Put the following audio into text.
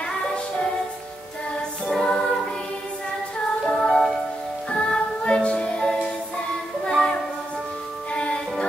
Ashes, the stories are told of witches and werewolves and.